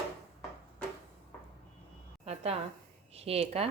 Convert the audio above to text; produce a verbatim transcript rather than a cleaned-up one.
आता हे एका.